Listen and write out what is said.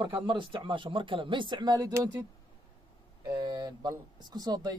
Markaad mar isticmaasho, mar kale ma isticmaali doontid. Bal isku soo day.